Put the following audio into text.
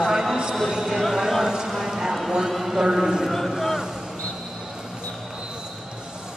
Finals will begin right on time at 1:30.